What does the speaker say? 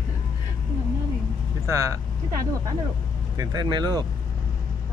ทำหน้าลิง ชิตา ชิตาดูแบบนั้นนะลูก ตื่นเต้นไหมลูก?